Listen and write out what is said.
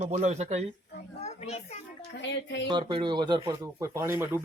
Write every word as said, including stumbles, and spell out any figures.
બોલાવી શકાય? ઘાયલ થઈ બહાર પડ્યું હોય વધારે પડતું, કોઈ પાણીમાં ડૂબી.